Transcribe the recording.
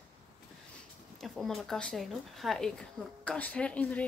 Even om alle kasten heen hoor. Ga ik mijn kast herinrichten.